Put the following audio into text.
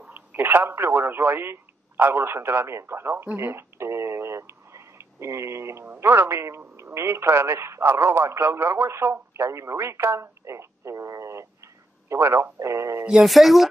Que es amplio, bueno, yo ahí hago los entrenamientos, ¿no? Y bueno, mi Instagram es @ClaudioArgüeso, que ahí me ubican, y bueno. ¿Y en Facebook?